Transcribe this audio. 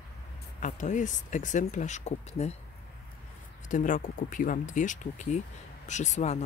A to jest egzemplarz kupny. W tym roku kupiłam dwie sztuki. Przysłano.